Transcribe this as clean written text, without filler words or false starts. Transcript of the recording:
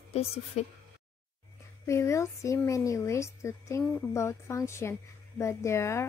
Specified. We will see many ways to think about function, but there are